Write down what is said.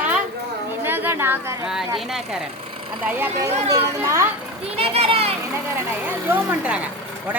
தினகரன். அந்த ஐயா பேர் வந்து என்னதுமா? தினகரன். தினகரன் ஐயா ஜோம் பண்றாங்க. உடனே.